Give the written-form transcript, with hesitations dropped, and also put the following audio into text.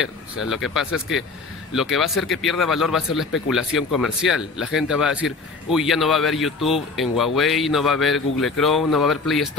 O sea, lo que pasa es que lo que va a hacer que pierda valor va a ser la especulación comercial. La gente va a decir, uy, ya no va a haber YouTube en Huawei, no va a haber Google Chrome, no va a haber Play Store.